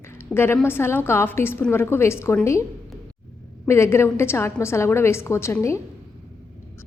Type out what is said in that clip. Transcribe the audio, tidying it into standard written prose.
గరం మసాలా ఒక half tea spoon వరకు వేసుకోండి. మీ దగ్గర ఉంటే చాట్ మసాలా కూడా వేసుకోవచ్చండి.